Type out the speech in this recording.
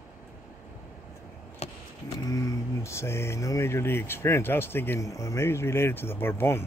Say no major league experience. I was thinking, well, maybe he's related to the Borbon.